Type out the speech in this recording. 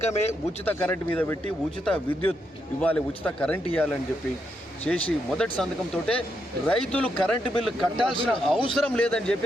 ఉచిత కరెంటు మీద పెట్టి ఉచిత విద్యుత్ ఇవ్వాలి, ఉచిత కరెంట్ ఇవ్వాలని చెప్పి చేసి మొదటి సంతకంతో రైతులు కరెంటు బిల్లు కట్టాల్సిన అవసరం లేదని చెప్పి.